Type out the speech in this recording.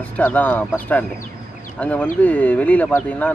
First அதான் bus stand. அங்கே வந்து வெளியில் பார்த்தீங்கன்னா.